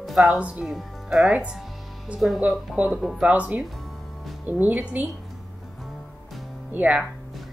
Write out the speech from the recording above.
Vows View. All right, just going to go call the group Vows View immediately. Yeah.